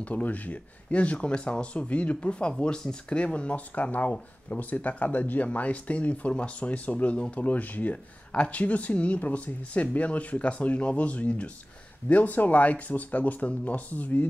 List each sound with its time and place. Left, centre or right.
0.0 s speech: left